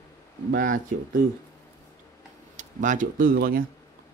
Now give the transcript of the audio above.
3,4 triệu, 3,4 triệu các bác nhé.